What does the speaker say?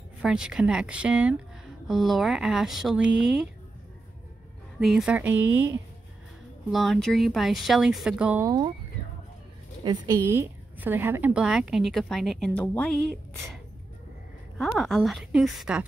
French Connection, Laura Ashley. These are $8. Laundry by Shelly Segal is $8. So they have it in black and you can find it in the white. Oh, a lot of new stuff.